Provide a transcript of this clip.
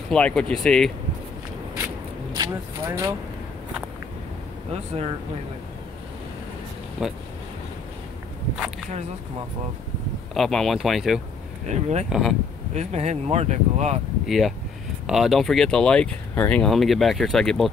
Like what you see. That's fine though. Those are, wait, wait. What? What tires those come off of? Off my 122. Did it really? Uh-huh. It's been hitting Mardek a lot. Yeah. Don't forget to like, or hang on, let me get back here so I get both.